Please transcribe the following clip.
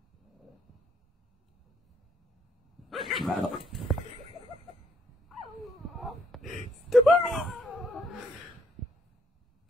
Tommy.